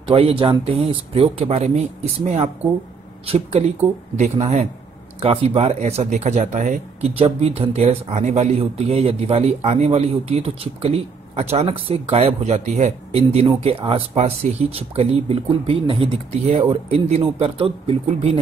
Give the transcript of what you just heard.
तो आइए जानते हैं इस प्रयोग के बारे में। इसमें आपको छिपकली को देखना है। काफी बार ऐसा देखा जाता है कि जब भी धनतेरस आने वाली होती है या दिवाली आने वाली होती है तो छिपकली अचानक से गायब हो जाती है। इन दिनों के आसपास से ही छिपकली बिल्कुल भी नहीं दिखती है और इन दिनों पर तो बिल्कुल भी।